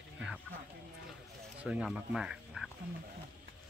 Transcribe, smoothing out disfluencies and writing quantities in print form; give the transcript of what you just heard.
นะครับ สวยงามมากๆนะครับ